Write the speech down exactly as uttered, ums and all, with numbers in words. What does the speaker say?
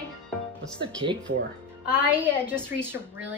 What's the cake for? I just reached a really